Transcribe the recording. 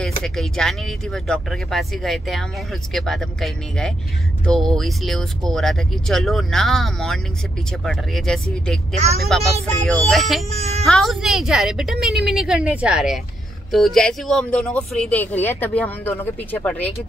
ऐसे कहीं जा नहीं रही थी, बस डॉक्टर के पास ही गए थे हम और उसके बाद हम कहीं नहीं गए। तो इसलिए उसको हो रहा था कि चलो ना, मॉर्निंग से पीछे पड़ रही है। जैसे ही देखते हैं mummy papa free हो गए, हाँ उस नहीं जा रहे बेटा, मिनी मिनी करने जा रहे हैं। तो जैसे वो हम दोनों को फ्री देख रही है तभी हम दोनों के पीछे पड़ रही है कि।